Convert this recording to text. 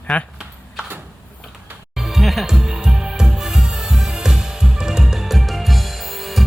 ฮะ